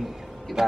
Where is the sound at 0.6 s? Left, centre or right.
Right.